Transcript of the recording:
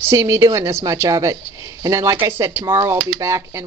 See me doing this much of it. And then, like I said, tomorrow I'll be back and